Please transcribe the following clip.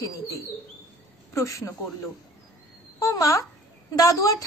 নিতে। প্রশ্ন করল, ও মা, দাদু আর